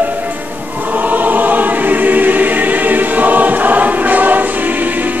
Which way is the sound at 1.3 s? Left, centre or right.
Right.